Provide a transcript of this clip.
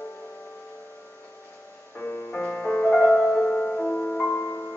(no speech)